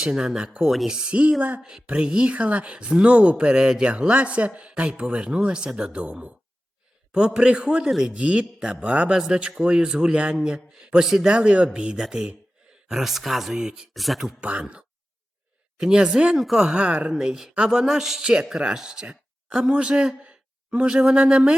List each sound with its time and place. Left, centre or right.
0.0 s speech: centre
7.9 s a man's voice: centre
11.0 s speech: centre
11.3 s speech: right
12.9 s speech: centre
13.9 s speech: centre
14.4 s speech: right
17.1 s speech: centre